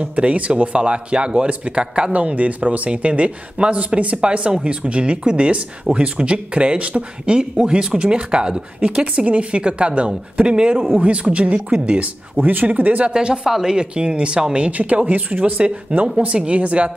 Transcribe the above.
Três que eu vou falar aqui agora, explicar cada um deles para você entender, mas os principais são o risco de liquidez, o risco de crédito e o risco de mercado. E o que que significa cada um? Primeiro, o risco de liquidez. O risco de liquidez eu até já falei aqui inicialmente, que é o risco de você não conseguir resgatar